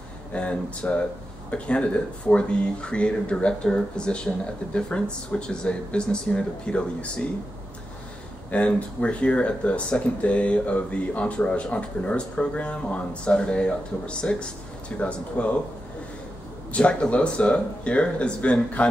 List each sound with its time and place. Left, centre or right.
0.3 s speech: left
8.5 s speech: left
16.7 s speech: left